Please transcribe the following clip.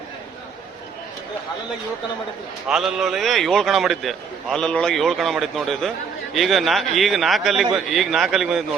ಹಾಲಲ್ಲೊಳಗೆ 7 ಕಣ ಮಾಡಿದ್ದೆ. ಹಾಲಲ್ಲೊಳಗೆ 7 ಕಣ ಮಾಡಿದ್ ನೋಡಿ ಇದು. ಈಗ ನಾಲ್ಕಲ್ಲಿಗೆ ಬಂದಿದ್ದು.